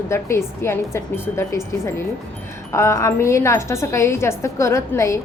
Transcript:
Tasty आणि चटणीसुद्धा tasty झालेली. आम्ही नाश्ता सकाळी जास्त करत नाही.